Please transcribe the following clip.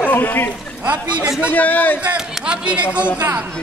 Chlapí, nekoukat! Chlapí, nekoukat!